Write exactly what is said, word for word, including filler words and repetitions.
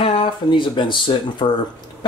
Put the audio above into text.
Half, and these have been sitting for